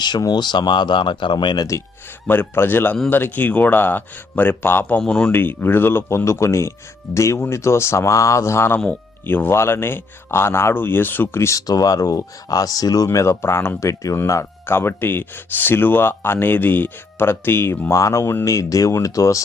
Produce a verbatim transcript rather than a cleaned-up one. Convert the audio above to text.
దేశము సమాధానకరమైనది. మరి ప్రజలందరికీ కూడా మరి పాపము నుండి విడుదల పొందుకొని దేవునితో సమాధానము ఇవ్వాలనే ఆనాడు యేసుక్రీస్తు వారు ఆ శిలువ మీద ప్రాణం పెట్టి ఉన్నాడు. కాబట్టి శిలువ అనేది ప్రతి మానవుణ్ణి దేవునితో.